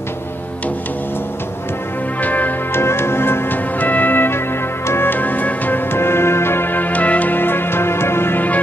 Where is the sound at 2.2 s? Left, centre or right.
Left.